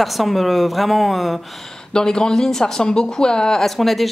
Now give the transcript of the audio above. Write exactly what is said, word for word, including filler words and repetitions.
Ça ressemble vraiment, euh, dans les grandes lignes, ça ressemble beaucoup à, à ce qu'on a déjà.